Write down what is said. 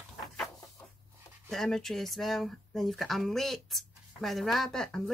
The imagery as well. Then you've got I'm Late by the rabbit, I'm